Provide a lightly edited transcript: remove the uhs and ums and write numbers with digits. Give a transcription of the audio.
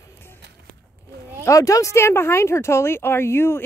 Oh, don't stand behind her, Tolly. Are you